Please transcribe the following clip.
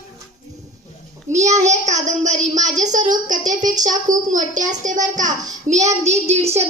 मी आहे कादंबरी. माझे स्वरूप कथेपेक्षा खूप मोठे असते बर का. मी अगदी 150.